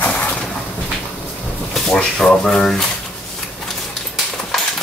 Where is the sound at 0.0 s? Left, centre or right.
Left.